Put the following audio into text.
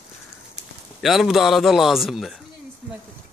Yəni bu da arada lazımdır.